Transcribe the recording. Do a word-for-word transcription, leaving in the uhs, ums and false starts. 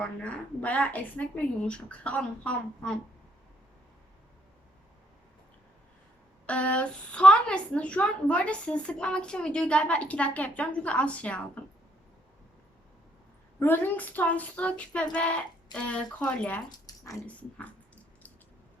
Bayağı esnek ve yumuşak. Ham ham ham. Ee, sonrasında şu an bu arada sizi sıkmamak için videoyu galiba iki dakika yapacağım çünkü az şey aldım. Rolling Stones'lu küpe ve e, kolye. Neredesin? Ha.